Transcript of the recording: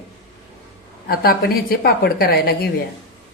आता आपण ह्याचे पापड करायला घेऊया.